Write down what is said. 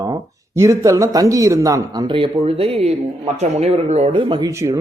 இருத்தல்னா தங்கி இருந்தான். அன்றைய பொழுதை மற்ற முனிவர்களோடு மகிழ்ச்சியுடன்.